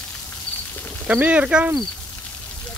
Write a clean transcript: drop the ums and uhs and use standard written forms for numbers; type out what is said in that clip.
Come here, come.